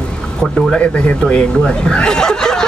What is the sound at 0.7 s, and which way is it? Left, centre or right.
Speech, left.